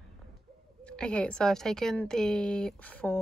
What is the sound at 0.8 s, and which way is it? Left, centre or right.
A woman's voice, centre.